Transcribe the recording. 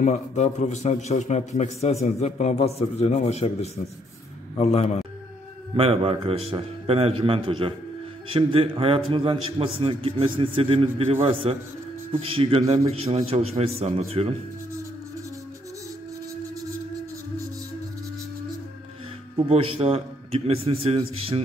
Ama daha profesyonel bir çalışma yaptırmak isterseniz de bana WhatsApp üzerinden ulaşabilirsiniz. Allah'a emanet. Merhaba arkadaşlar, ben Ercüment Hoca. Şimdi hayatımızdan çıkmasını, gitmesini istediğimiz biri varsa bu kişiyi göndermek için olan çalışmayı size anlatıyorum. Bu boşluğa gitmesini istediğiniz kişinin